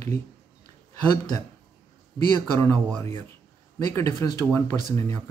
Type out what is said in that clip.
Help them. Be a corona warrior. Make a difference to one person in your